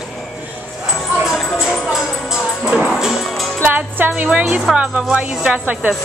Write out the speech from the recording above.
Lads, tell me where are you from and why you dressed like this?